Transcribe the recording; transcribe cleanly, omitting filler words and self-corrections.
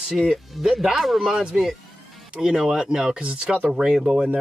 See, that reminds me, you know what? No, because it's got the rainbow in there.